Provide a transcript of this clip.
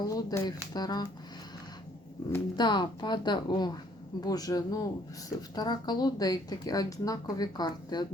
Колода і втора. Да, о, Боже, ну, втора колода і такі однакові карти.